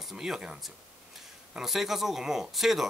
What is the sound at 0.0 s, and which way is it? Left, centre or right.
Speech, centre.